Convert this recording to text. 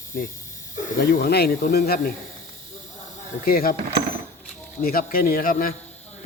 นี่ ก็อยู่ข้างในนี่ตัวหนึงครับนี่ โอเคครับ นี่ครับแค่นี้นะครับนะ